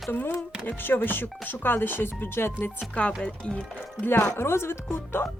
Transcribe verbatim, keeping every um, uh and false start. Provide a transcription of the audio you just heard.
Тому, якщо ви шукали щось бюджетне, цікаве і для розвитку, то